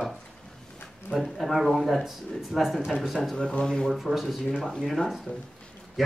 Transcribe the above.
But am I wrong that it's less than 10% of the Colombian workforce is unionized? Or?